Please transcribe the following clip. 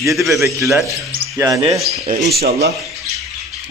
7 bebekliler. Yani inşallah.